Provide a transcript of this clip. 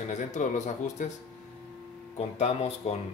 Dentro de los ajustes contamos con